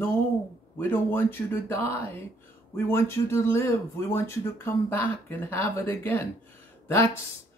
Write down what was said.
No, we don't want you to die. We want you to live. We want you to come back and have it again. That's